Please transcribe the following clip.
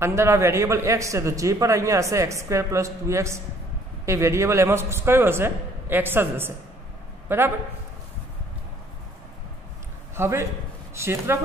અંદર આ variable x છે, તો જે પણ અહીંયા હશે x square plus 2x, એ વેરિયેબલ એમાં કયો હશે? એક્સ જ હશે, બરાબર? હવે ક્ષેત્રફળ.